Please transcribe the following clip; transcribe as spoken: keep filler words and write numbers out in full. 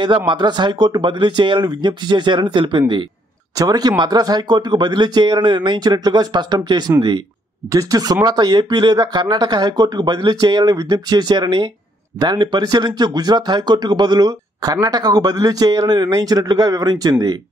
లేదా మద్రాసు హైకోర్టు బదిలీ చేయాలని విజ్ఞప్తి చేశారని తెలిపింది. చివరికి మద్రాసు హైకోర్టుకు బదిలీ చేయాలని నిర్ణయించినట్లుగా స్పష్టం చేసింది. జస్టిస్ సుమలత ఏపీ లేదా కర్ణాటక హైకోర్టుకు బదిలీ చేయాలని విజ్ఞప్తి చేశారని, దానిని పరిశీలించి గుజరాత్ హైకోర్టుకు బదులు కర్ణాటకకు బదిలీ చేయాలని నిర్ణయించినట్లుగా వివరించింది.